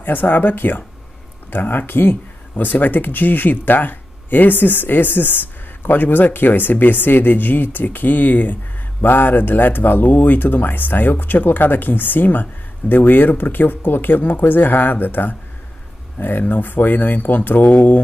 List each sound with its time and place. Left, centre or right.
0.0 s speech: left